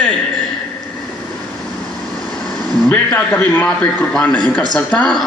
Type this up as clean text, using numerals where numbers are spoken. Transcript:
बेटा कभी मां पे कृपा नहीं कर सकता।